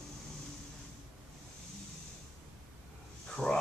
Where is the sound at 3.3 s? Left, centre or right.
Centre.